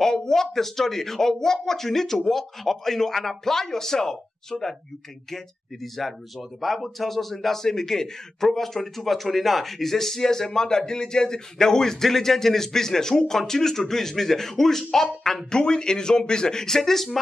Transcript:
Or work the study, or work what you need to work, and apply yourself so that you can get the desired result. The Bible tells us in that same again, Proverbs 22 verse 29, it says, see as a man that diligent, that who is diligent in his business, who continues to do his business, who is up and doing in his own business. He said, this